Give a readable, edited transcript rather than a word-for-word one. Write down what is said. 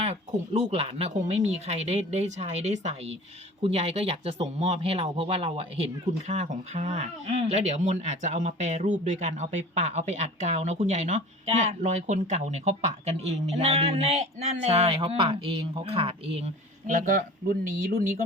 คงลูกหลานนะคงไม่มีใครได้ใช้ได้ใส่ คุณยายก็อยากจะส่งมอบให้เรา เพราะว่าเราอะเห็นคุณค่าของผ้า แล้วเดี๋ยวมนอาจจะเอามาแปรรูปโดยการเอาไปปะเอาไปอัดกาวเนาะคุณยายเนาะ จ้า เนี่ยรอยคนเก่าเนี่ยเขาปะกันเองเนี่ยยายดูเนี่ย นั่นแหละ ใช่เขาปะเองเขาขาดเอง แล้วก็รุ่นนี้ก็